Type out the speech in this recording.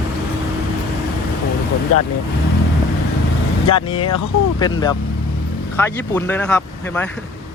โอ้ทุกคนย่านนี้ โอ้โหเป็นแบบ คล้ายญี่ปุ่นเลยนะครับ เห็นไหม